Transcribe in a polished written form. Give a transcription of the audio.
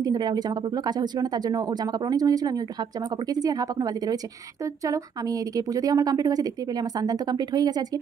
দিন ধরে রাহুলের জামা কাপড়গুলো কাচা হচ্ছিল না, তার জন্য ওর জামা কাপড় অনেক জমে গেছিলো। আমি ওর হাফ জামা কাপড় কেচেছি আর হাফ এখনো বালতিতে রয়েছে। তো চলো আমি এদিকে পুজো দিয়ে আমার কমপ্লিট হয়ে গেছে, দেখতেই পেলে আমার স্নান তো কমপ্লিট হয়ে গেছে আজকে।